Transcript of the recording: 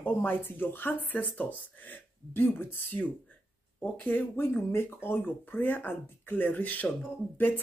Almighty, your ancestors be with you. Okay, when you make all your prayer and declaration, better.